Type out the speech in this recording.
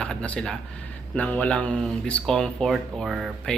Na sila nang walang discomfort or pain.